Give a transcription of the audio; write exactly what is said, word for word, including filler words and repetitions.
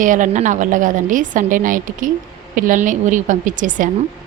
చేయాలన్నా నా వల్ల కాదండి. సండే నైట్కి పిల్లల్ని ఊరికి పంపించేశాను.